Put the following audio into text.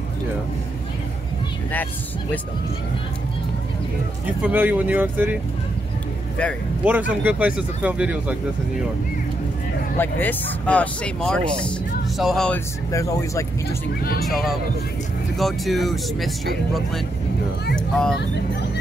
Yeah. And that's wisdom. You familiar with New York City? Very. What are some good places to film videos like this in New York? Like this? Yeah. St. Mark's, Soho is, there's always like interesting people in Soho. If you go to Smith Street in Brooklyn, Yeah.